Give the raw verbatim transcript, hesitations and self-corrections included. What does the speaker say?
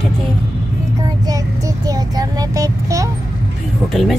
थे। कहाँ जाते थे होटल में बैठ के? फिर होटल में।